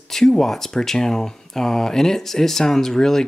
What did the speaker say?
2 watts per channel, and it sounds really